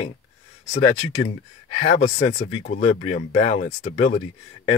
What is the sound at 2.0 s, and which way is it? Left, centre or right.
Speech, left.